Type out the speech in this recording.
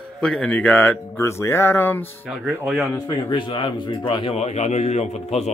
Look, and you got Grizzly Adams. Yeah, oh yeah, and speaking of Grizzly Adams, we brought him. I know you're going for the puzzle.